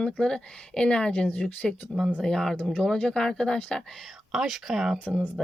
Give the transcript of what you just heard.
Enerjinizi yüksek tutmanıza yardımcı olacak arkadaşlar. Aşk hayatınızda